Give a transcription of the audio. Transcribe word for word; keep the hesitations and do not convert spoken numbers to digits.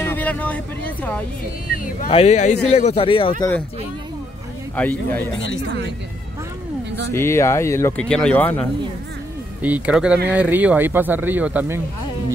Vivir las nuevas experiencias ahí. Ahí, ahí sí les gustaría a ustedes. Sí. Ahí, ahí, ahí. Sí, ahí, lo que quiera Joana. Y creo que también hay ríos, ahí pasa río también.